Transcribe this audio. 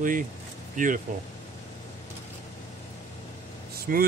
Beautiful. Smooth.